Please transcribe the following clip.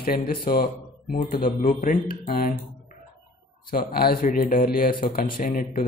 This, so move to the blueprint, and so as we did earlier, so constrain it to